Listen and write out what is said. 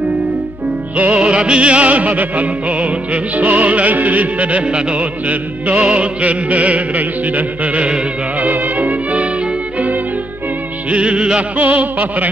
Llora mi alma de fantoche, sola y triste en esta noche, noche negra y sin estrella. Si las copas.